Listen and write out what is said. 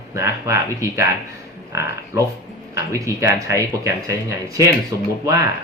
นะว่าวิธีการ ลบวิธีการใช้โปรแกรมใช้ยังไง เช่นสมมุติว่า